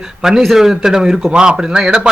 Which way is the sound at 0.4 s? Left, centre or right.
Centre.